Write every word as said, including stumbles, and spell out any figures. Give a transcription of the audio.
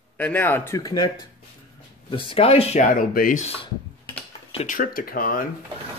And now to connect the Sky Shadow base to Trypticon.